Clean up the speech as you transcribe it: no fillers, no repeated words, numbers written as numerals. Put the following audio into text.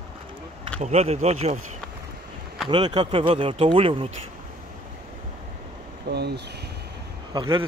Pogledaj, dođi ovdje. Pogledaj kakva je voda, je li to ulje unutra? Pa gledaj.